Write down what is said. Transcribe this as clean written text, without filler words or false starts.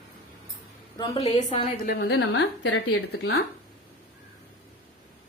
ரொம்ப லேசான இதுல வந்து நம்ம திரட்டி எடுத்துக்கலாம்.